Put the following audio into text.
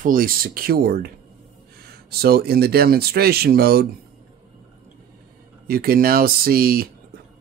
Fully secured. So in the demonstration mode, you can now see.